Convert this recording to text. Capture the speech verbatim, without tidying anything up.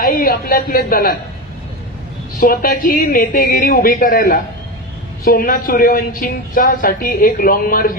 काही आपल्यातले दलाल स्वतःची नेतेगिरी उभी करायला सोमनाथ सूर्यवंशींचा साठी एक लॉंग मार्च.